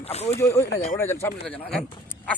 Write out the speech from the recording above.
আপনি ওই যে ওইটা যান, ওটা যান, সামনেটা যান, যান।